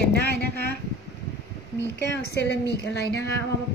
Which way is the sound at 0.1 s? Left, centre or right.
Left.